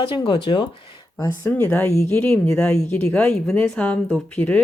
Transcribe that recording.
빠진 거죠. 맞습니다. 이 길이입니다. 이 길이가 2분의 3 높이를